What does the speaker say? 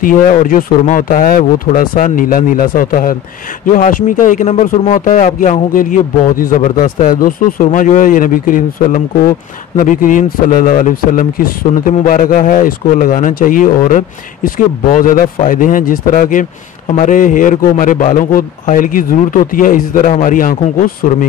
है और जो सुरमा होता है वो थोड़ा सा नीला नीला सा होता है। जो हाशमी का एक नंबर सुरमा होता है आपकी आंखों के लिए बहुत ही ज़बरदस्त है। दोस्तों सुरमा जो है ये नबी करीम सल्लल्लाहु अलैहि वसल्लम की सुन्नत मुबारक है, इसको लगाना चाहिए और इसके बहुत ज़्यादा फ़ायदे हैं। जिस तरह के हमारे हेयर को, हमारे बालों को आयल की ज़रूरत होती है, इसी तरह हमारी आंखों को सुरमे।